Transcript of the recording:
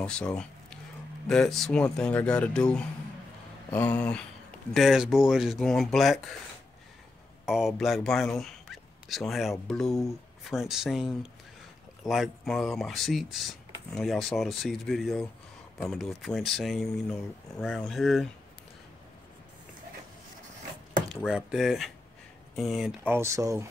So that's one thing I gotta do. Dashboard is going black, all black vinyl. It's gonna have blue French seam like my seats. I know y'all saw the seats video, but I'm gonna do a French seam, you know, around here. Wrap that, and also